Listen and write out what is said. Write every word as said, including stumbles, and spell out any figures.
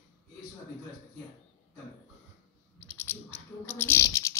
Es una pintura especial. Cambia de color. Igual que un camaleón.